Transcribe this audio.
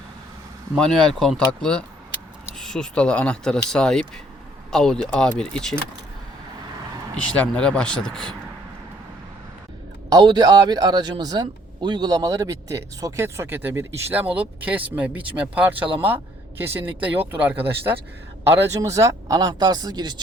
Manuel kontaklı sustalı anahtara sahip Audi A1 için işlemlere başladık. Audi A1 aracımızın uygulamaları bitti. Soket sokete bir işlem olup kesme, biçme, parçalama kesinlikle yoktur arkadaşlar. Aracımıza anahtarsız giriş.